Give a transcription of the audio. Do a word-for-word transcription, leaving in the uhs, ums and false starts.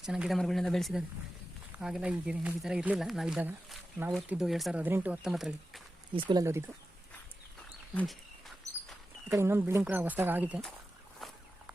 ಚೆನ್ನಾಗಿ ಗಿಡ ಮರಗಳನ್ನೆಲ್ಲ ಬೆಳೆಸಿದ್ದಾರೆ. ಹಾಗೆಲ್ಲ ಈಗ ಈ ಥರ ಇರಲಿಲ್ಲ ನಾವಿದ್ದಾಗ. ನಾವು ಓದ್ತಿದ್ದು ಎರಡು ಸಾವಿರದ ಹದಿನೆಂಟು ಹತ್ತೊಂಬತ್ತರಲ್ಲಿ ಈ ಸ್ಕೂಲಲ್ಲಿ ಓದಿದ್ದು. ನೋಡಿ, ಈ ಕಡೆ ಇನ್ನೊಂದು ಬಿಲ್ಡಿಂಗ್ ಕೂಡ ಹೊಸದಾಗಿ ಆಗಿದೆ.